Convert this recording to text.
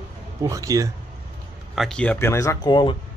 Porque aqui é apenas a cola.